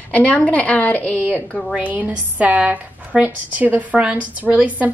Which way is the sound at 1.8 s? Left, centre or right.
Right.